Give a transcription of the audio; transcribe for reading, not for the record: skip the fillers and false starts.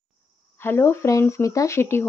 Hello friends, Smitha Shetty.